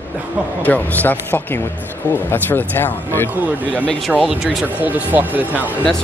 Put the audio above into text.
Joe, stop fucking with this cooler. That's for the talent, dude. Cooler, dude. I'm making sure all the drinks are cold as fuck for the talent. And that's